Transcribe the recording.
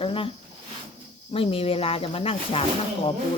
แล้วนะ ไม่มีเวลาจะมานั่งฉาบนั่งก่อปูน